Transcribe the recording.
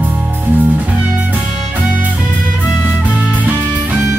(no speech)